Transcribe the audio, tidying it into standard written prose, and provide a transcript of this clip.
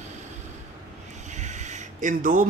इन दो।